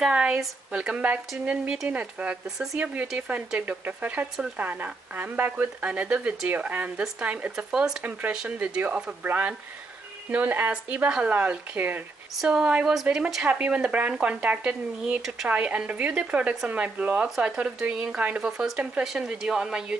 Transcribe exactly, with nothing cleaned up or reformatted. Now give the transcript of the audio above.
Guys, welcome back to Indian Beauty Network. This is your beauty fanatic Doctor Farhat Sultana. I'm back with another video, and this time it's a first impression video of a brand known as Eva Halal Care. So I was very much happy when the brand contacted me to try and review the products on my blog. So I thought of doing kind of a first impression video on my YouTube.